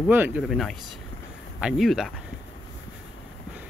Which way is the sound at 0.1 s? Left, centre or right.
Centre.